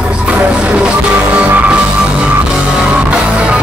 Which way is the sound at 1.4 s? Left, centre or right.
Right.